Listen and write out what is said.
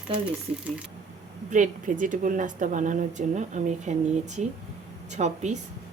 Recipe. Bread vegetable নাস্তা বানানোর জন্য আমি এখানে নিয়েছি 6 পিস।